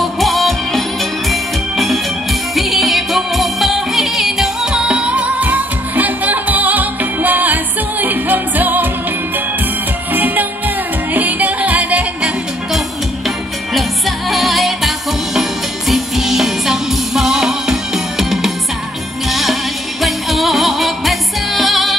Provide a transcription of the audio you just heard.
ผม พี่ผูกเบอร์ให้น้อง หันมามองว่าสวยคมสม น้องเอ๋ยหน้าแดงดังกลม หลบสายตาคมที่พี่ส่องมอง สร้างงานวันออกพรรษา